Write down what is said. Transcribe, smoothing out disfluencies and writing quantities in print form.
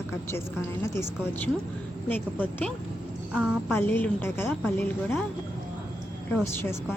Cut చేసుకొని అయినా తీసుకోవచ్చు. లేకపోతే పల్లీలు ఉంటాయి కదా, పల్లీలు కూడా రోస్ట్ చేసుకొని.